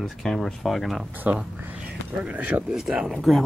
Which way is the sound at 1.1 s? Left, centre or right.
Right.